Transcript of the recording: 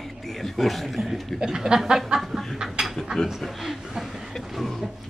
Tien Just.